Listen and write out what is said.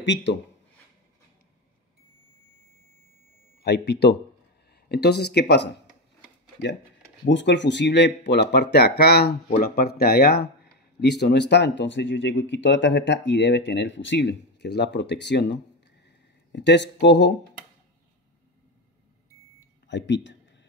Pito. Ahí pitó. Entonces, ¿qué pasa? ¿Ya? Busco el fusible por la parte de acá, por la parte de allá. Listo, no está. Entonces yo llego y quito la tarjeta y debe tener el fusible, que es la protección, ¿no? Entonces cojo, ahí pita.